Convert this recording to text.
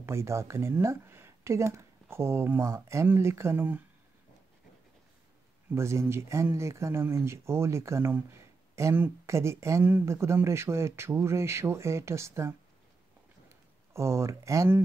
پیدا کنین نه، ٹھیک ہے. خو ما M لیکنم، باز اینجی N لیکنم، اینجی O لیکنم. M کدی N د کدام ratio؟ 2 ratio 8 است اور N.